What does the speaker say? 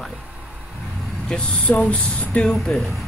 Just so stupid.